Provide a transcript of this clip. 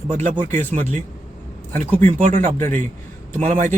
बदलापूर केसमधली आणि खूप important update आहे. तुम्हाला माहिती आहे.